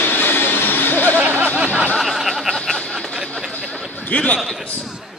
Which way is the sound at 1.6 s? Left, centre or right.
Right.